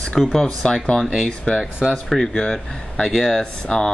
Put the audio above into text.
Scoop up Cyclone Aspect, so that's pretty good, I guess.